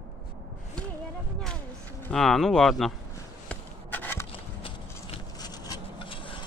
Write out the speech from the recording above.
Не, я равняюсь. А, ну ладно.